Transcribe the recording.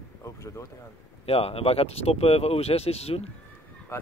Hopen zo door te gaan. Ja, en waar gaat het stoppen voor OSS dit seizoen?